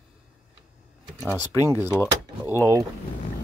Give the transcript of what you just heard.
Spring is low.